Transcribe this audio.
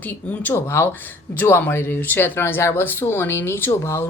ઊંચો ભાવ જોવા મળી રહ્યો છે 3200 અને નીચો ભાવ.